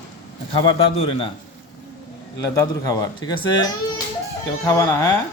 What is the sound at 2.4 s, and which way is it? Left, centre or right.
A man's voice, centre.